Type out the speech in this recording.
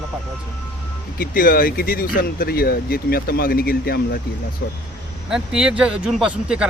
पाठवायचं. किती किती दिवसानंतर जे तुम्ही आता मागणी केली ते अंमलात येईल असं वाटतं? नाही, ती 1 जूनपासून ते.